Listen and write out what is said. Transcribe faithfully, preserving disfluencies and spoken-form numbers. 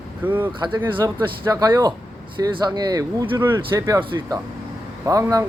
그 가정에서부터 시작하여 세상의 우주를 제패할 수 있다. 방랑.